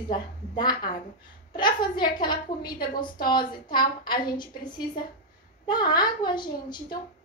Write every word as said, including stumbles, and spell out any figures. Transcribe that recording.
Da água. Pra fazer aquela comida gostosa e tal, a gente precisa da água, gente. Então,